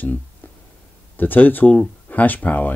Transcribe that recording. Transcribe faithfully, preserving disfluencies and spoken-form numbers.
The total hash power.